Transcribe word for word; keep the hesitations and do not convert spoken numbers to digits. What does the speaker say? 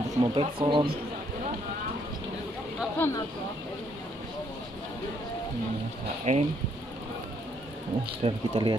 Mobilcom, ini H M. Oh, dan kita lihat.